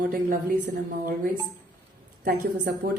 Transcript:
Lovely cinema always. Thank you for supporting.